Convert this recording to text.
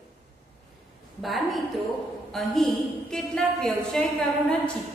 બાળ મિત્રો, અહીં કેટલાક વ્યવસાયકારોના ચિત્રો.